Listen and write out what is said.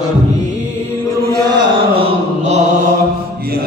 Ya Allah.